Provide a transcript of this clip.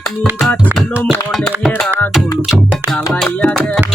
নিভা ছিল মনের আগুন জ্বালাইয়া গেল।